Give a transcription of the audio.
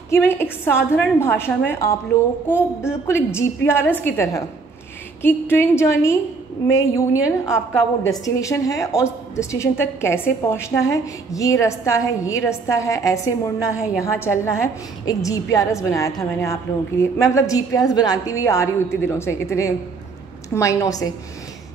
कि मैं एक साधारण भाषा में आप लोगों को बिल्कुल एक GPRS की तरह कि ट्विन जर्नी में यूनियन आपका वो डेस्टिनेशन है और डेस्टिनेशन तक कैसे पहुंचना है, ये रास्ता है, ये रास्ता है, ऐसे मुड़ना है, यहाँ चलना है। एक GPRS बनाया था मैंने आप लोगों के लिए। मैं मतलब GPRS बनाती हुई आ रही हूँ इतने दिनों से, इतने महीनों से।